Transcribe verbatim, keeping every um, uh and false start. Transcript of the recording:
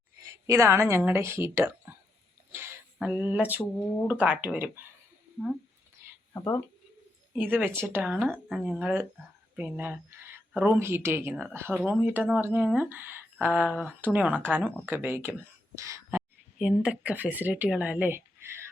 ഇതാണ് ഞങ്ങളുടെ ഹീറ്റർ. നല്ല ചൂട് കാറ്റ് വരും. അപ്പം ഇത് വെച്ചിട്ടാണ് ഞങ്ങൾ പിന്നെ റൂം ഹീറ്റ് ചെയ്യുന്നത്. റൂം ഹീറ്റെന്ന് പറഞ്ഞു കഴിഞ്ഞാൽ തുണി ഉണക്കാനും ഒക്കെ ഉപയോഗിക്കും. എന്തൊക്കെ ഫെസിലിറ്റികളല്ലേ.